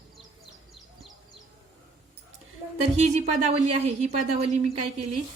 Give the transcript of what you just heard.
तर ही जी पदावली आहे, ही पदावली मी काय केली?